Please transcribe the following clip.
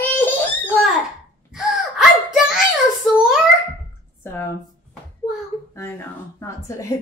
What? A dinosaur? So. Wow. I know, not today.